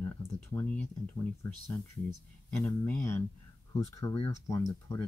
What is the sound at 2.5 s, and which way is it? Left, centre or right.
Speech, centre.